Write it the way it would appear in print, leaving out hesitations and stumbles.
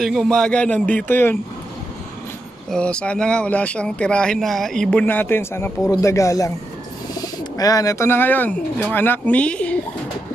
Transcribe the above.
Yung umaga, nandito yun. So, sana nga wala siyang tirahin na ibon natin. Sana puro daga lang. Ayan, ito na ngayon. Yung anak ni